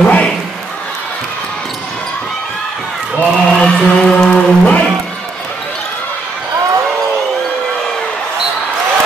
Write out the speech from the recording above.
Wright. Walter Wright.